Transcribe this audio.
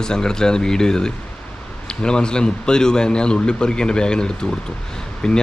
സങ്കടത്തിലാണ് video ചെയ്തത്. നിങ്ങൾ മനസ്സിലായി, 30 രൂപ തന്നെ ഞാൻ നുള്ളിപ്പെറുക്കി എന്റെ ബാഗിൽ നിന്ന് എടുത്തു കൊടുത്തു. പിന്നെ.